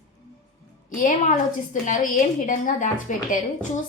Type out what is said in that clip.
ఏం ఆలోచిస్తున్నారు, ఏం హిడెన్గా దాచిపెట్టారు? చూస్.